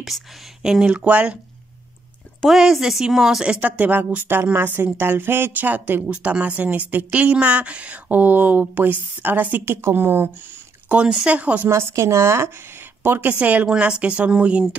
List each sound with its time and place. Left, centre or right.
0.0 s speech: centre
0.8 s speech: right
2.5 s speech: centre
3.4 s speech: right
7.1 s speech: right
9.8 s speech: right
10.9 s speech: centre
11.7 s a woman's voice: right
13.3 s speech: right